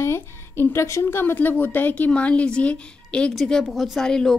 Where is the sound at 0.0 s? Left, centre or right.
Left.